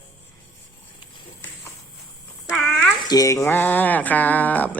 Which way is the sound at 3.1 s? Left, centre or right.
Left.